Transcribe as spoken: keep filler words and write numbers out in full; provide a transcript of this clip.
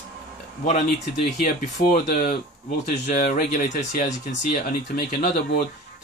What I need to do here before the voltage uh, regulators here, as you can see, I need to make another board.